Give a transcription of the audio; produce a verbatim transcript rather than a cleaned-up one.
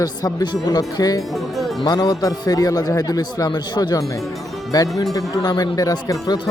ছাব্বিশ উপলক্ষে মানবতার ফেরিওয়ালা জাহিদুল ইসলামের সৌজন্যে ব্যাডমিন্টন টুর্নামেন্টের আজকের প্রথম।